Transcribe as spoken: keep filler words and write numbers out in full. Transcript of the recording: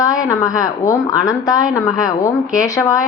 நமக, ஓம் அனந்தாய நமக, ஓம் கேசவாய.